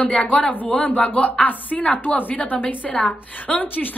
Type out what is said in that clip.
E agora voando, agora, assim na tua vida também será. Antes